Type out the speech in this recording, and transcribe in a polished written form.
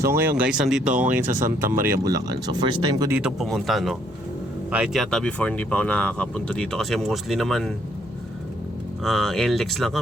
So ngayon guys, nandito ako ngayon sa Santa Maria, Bulacan. So first time ko dito pumunta, no. Kahit yata before hindi pa ako nakakapunta dito kasi mostly naman NLEX lang.